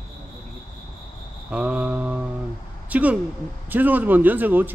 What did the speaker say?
아, 지금 죄송하지만 연세가 어찌?